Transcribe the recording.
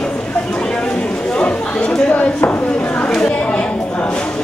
Cuba, cuba.